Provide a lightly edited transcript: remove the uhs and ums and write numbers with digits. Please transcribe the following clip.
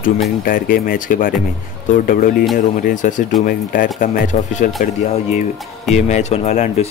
Drew McIntyre के match के बारे में। तो WWE ने Roman Reigns versus Drew McIntyre का मैच ऑफिशियल कर दिया और ये मैच होने वाला।